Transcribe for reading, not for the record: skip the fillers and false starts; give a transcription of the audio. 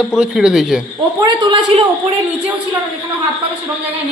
পুরো ছিঁড়ে দিয়েছে। ওপরে তোলা ছিল, ওপরে নিচেও ছিল না, যেখানে হাত পাবে সেরকম জায়গায়।